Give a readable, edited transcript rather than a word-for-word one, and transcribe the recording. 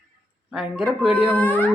ഭയങ്കര പേടിയാണ്.